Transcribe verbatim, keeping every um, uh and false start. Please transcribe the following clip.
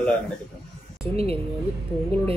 நினைக்க தோணும். சொன்னீங்க நீங்கள் வந்து இப்போ உங்களுடைய.